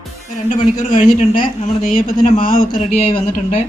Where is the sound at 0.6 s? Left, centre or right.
Centre.